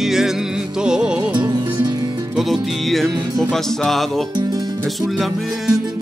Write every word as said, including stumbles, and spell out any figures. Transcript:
Todo tiempo pasado es un lamento.